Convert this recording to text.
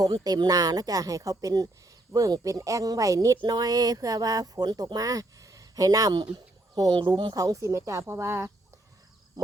มเต็มนาเนาะจ้ะให้เขาเป็นเวิ้งเป็นแอ่งไว้นิดหน้อย เพื่อว่าฝนตกมา ให้น้ำหงหลุมเขาสิแม่จ้าเพราะว่า